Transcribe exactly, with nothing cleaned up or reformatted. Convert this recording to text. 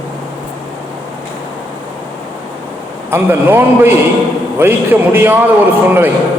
அந்த நோன்பை வைக்க முடியாத ஒரு சூழ்நிலை.